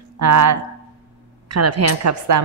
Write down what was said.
Kind of handcuffs them.